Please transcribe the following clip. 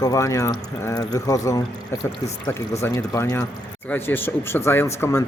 Wychodzą efekty z takiego zaniedbania. Słuchajcie, jeszcze uprzedzając komentarze.